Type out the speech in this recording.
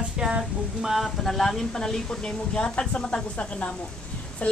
Grasya, gugma, panalangin, panalipod nga imong gihatag sa matag usa kanamo.